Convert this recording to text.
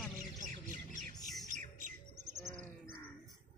Solamente Pilipinas.